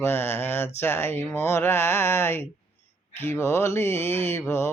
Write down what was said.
বাঁচাই মরাই কি বলিব।